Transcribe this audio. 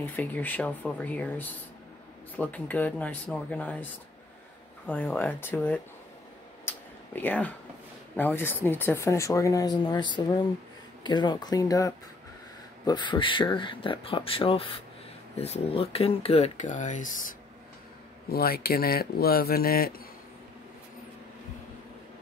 Figure shelf over here is looking good, nice and organized. Probably will add to it. But yeah, now we just need to finish organizing the rest of the room, get it all cleaned up. But for sure, that pop shelf is looking good, guys. Liking it, loving it.